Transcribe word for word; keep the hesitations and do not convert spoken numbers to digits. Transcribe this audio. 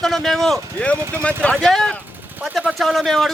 మేము ఏ ముఖ్యమంత్రి అదే ప్రతిపక్షంలో మేము అడుగు.